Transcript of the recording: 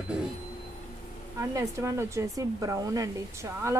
And next one వచ్చేసి brown అండి, చాలా.